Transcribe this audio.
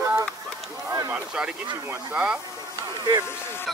I'm about to try to get you one, sir.